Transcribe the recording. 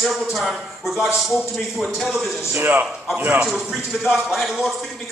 Several times where God spoke to me through a television show. A preacher was preaching the gospel. I had the Lord speak to me.